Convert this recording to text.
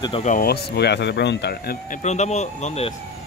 Te toca a vos, porque vas a preguntar. Preguntamos dónde es.